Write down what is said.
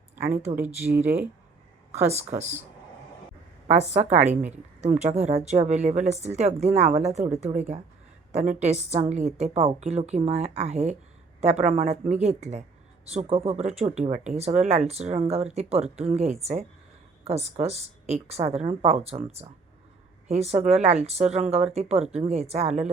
आणि थोडे जिरे, खसखस, 5-6 काळी मिरी. तुमच्या घरात जे अवेलेबल असतील ते अगदी नावाला थोडे थोडे घ्या, त्याने टेस्ट चांगली येते. पाव किलो खिमा आहे त्या प्रमाणात मी घेतलं आहे. सुकं खोबरं छोटी वाटी. हे सगळं लालसर रंगावरती परतून घ्यायचं आहे. खसखस एक साधारण पाव चमचा. हे सगळं लालसर रंगावरती परतून घ्यायचं आहे. आलं.